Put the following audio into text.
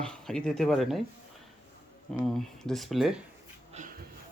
দিতে পারে নাই ডিসপ্লে।